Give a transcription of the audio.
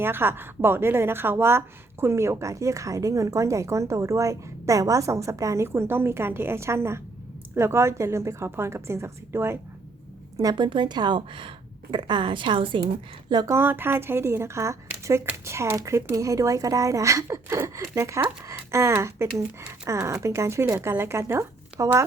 ค่ะ บอกได้เลยนะคะว่าคุณมีโอกาสที่จะขายได้เงินก้อนใหญ่ก้อนโตด้วย แต่ว่า 2 สัปดาห์นี้คุณต้องมีการ take action นะ แล้วก็อย่าลืมไปขอพรกับสิ่งศักดิ์สิทธิ์ด้วย นะเพื่อนๆชาวสิงห์แล้วก็ถ้าใช้ดีนะคะ ช่วยแชร์คลิปนี้ให้ด้วยก็ได้นะ นะคะ เป็นการช่วยเหลือกันและกันเนาะเพราะว่า